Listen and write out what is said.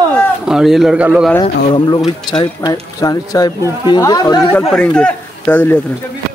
और ये लड़का लोग आ रहे हैं और हम लोग भी चाय पियेंगे और निकल पड़ेंगे पैदल यात्रा।